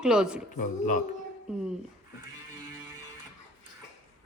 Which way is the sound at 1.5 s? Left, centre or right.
Centre.